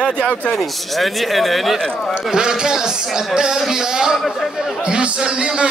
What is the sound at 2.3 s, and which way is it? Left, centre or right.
A man's voice, centre.